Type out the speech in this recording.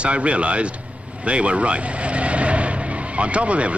I realized they were right. On top of everything,